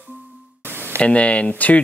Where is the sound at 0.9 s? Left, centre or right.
Left.